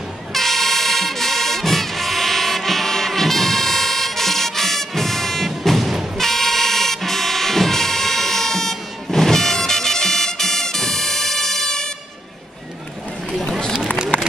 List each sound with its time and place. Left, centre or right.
0.3 s music: centre
6.1 s vehicle: centre
14.1 s run: left